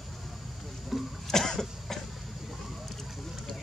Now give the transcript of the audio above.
(no speech)